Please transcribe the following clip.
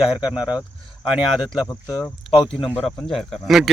जाहीर करणार आहोत आणि आदतला फक्त पावती नंबर आपण जाहीर करणार आहोत. नक्की.